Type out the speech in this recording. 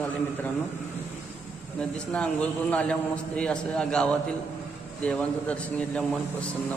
झाले मित्रांनो. नदीसनं आंघोळ करून आल्या मस्त असं गावातील देवांचं दर्शन घेतल्या मन प्रसन्न.